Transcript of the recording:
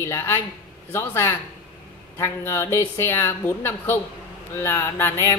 Là anh, rõ ràng thằng DCA 450 là đàn em.